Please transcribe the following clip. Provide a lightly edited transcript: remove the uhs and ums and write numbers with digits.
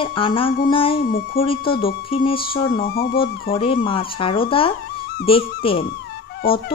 আনাগোনায় মুখরিত দক্ষিণেশ্বর নহবত ঘরে মা সারদা দেখতেন কত।